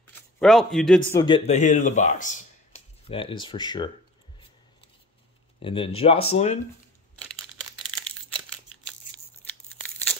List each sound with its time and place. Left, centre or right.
0.0 s a sound: centre
1.1 s speech: centre
5.6 s speech: left